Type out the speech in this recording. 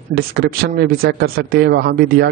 Description में भी check कर सकते हैं, वहाँ भी दिया।